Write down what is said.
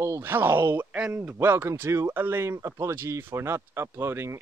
Hello and welcome to A Lame Apology for not uploading.